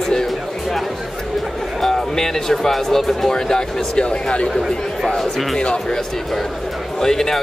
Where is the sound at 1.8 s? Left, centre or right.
Centre.